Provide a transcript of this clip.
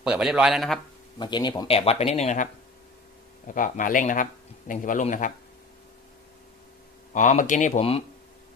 เปิดไปเรียบร้อยแล้วนะครับ เมื่อกี้นี้ผมแอบวัดไปนิดนึงนะครับ แล้วก็มาเร่งนะครับ เร่งที่ volume นะครับ อ๋อ เมื่อกี้นี้ผม